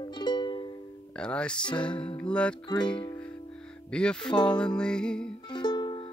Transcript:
And I said, let grief be a fallen leaf.